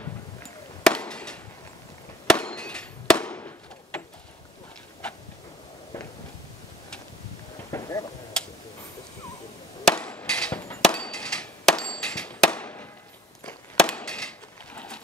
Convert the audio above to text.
Camera.